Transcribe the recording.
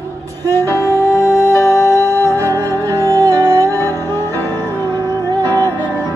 เธอ